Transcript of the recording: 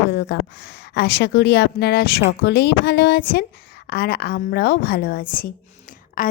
Welcome. আশা করি আপনারা সকলেই ভালো আছেন আর আমরাও ভালো আছি।